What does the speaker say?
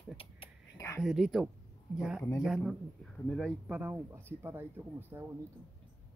Pedrito, ya no. Ponerlo ahí parado, así paradito como está bonito.